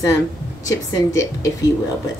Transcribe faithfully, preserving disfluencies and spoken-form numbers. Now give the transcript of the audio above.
Some chips and dip, if you will. But